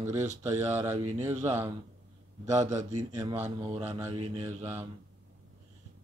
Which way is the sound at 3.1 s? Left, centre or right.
Centre.